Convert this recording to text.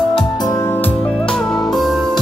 (no speech)